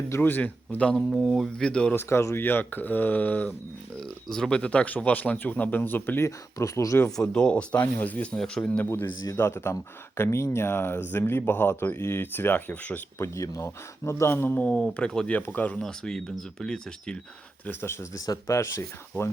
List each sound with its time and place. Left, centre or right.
0.2 s speech: left
1.4 s speech: centre
1.9 s speech: left
4.3 s speech: centre; by 6.2 s left
6.2 s speech: left
7.2 s speech: centre
8.4 s speech: centre
8.9 s speech: left
13.1 s speech: left
14.5 s speech: centre
15.3 s speech: left
15.8 s speech: centre
17.7 s speech: left
18.1 s speech: left